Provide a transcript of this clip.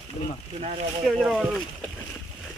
Lima.